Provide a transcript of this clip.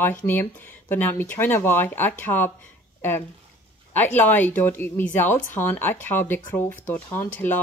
Wajchnämen. Daut nemt mie kjeena wajch. Ekj laj daut ut mie selfst han. Ekj hab de Krauft, daut han to lajen.